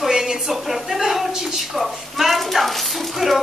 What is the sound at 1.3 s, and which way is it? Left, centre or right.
A woman's voice, centre.